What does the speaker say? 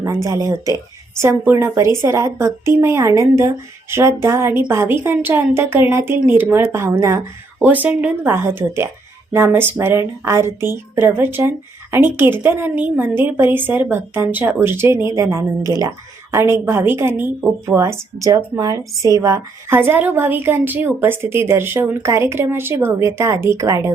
निर्माण झाले होते. संपूर्ण परिसरात भक्तिमय आनंद, श्रद्धा आणि भाविकांच्या अंतःकरणातील निर्मळ भावना ओसंडून वाहत होत्या. नामस्मरण, आरती, प्रवचन आणि कीर्तनांनी मंदिर परिसर भक्तांच्या ऊर्जेने दणाणून गेला. अनेक भाविकांनी उपवास, जपमाळ, सेवा, हजारो भाविकांची उपस्थिती दर्शवून कार्यक्रमाची भव्यता अधिक वाढवली.